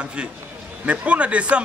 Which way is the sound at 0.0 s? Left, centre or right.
Right.